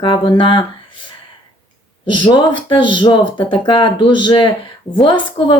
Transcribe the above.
Вона жовта-жовта, така дуже воскова.